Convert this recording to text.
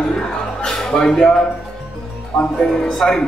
Banjar Pantai Sari.